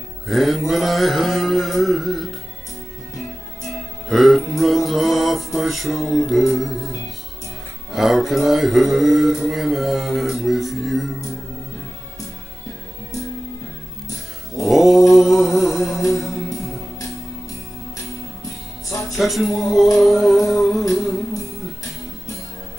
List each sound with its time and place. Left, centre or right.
0.3 s mantra: centre
3.6 s music: centre
7.9 s mantra: centre
14.7 s mantra: centre
18.9 s music: left
19.1 s mantra: centre
20.9 s music: centre